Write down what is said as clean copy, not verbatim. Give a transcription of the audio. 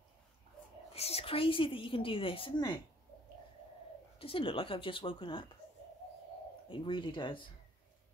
This is crazy that you can do this, isn't it? Does it look like I've just woken up? It really does.